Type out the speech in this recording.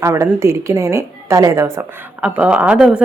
അവിടെ നിന്ന് തിരിക്കണേന് തലേ ദിവസം. അപ്പോൾ ആ ദിവസം.